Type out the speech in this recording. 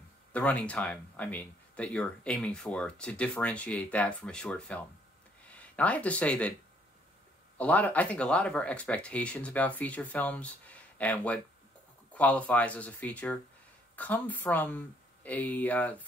The running time, I mean, that you're aiming for to differentiate that from a short film. Now, I have to say that I think a lot of our expectations about feature films and what qualifies as a feature come from a